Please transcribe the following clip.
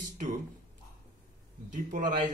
To depolarize.